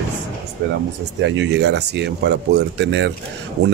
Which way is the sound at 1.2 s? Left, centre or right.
Right.